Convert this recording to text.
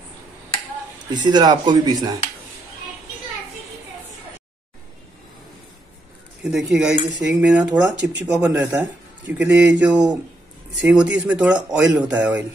इसी तरह आपको भी पीसना है। ये देखिए गाइस, ये सेंग में ना थोड़ा चिपचिपापन रहता है, क्योंकि ये जो सेंग होती है इसमें थोड़ा ऑयल होता है, ऑयल।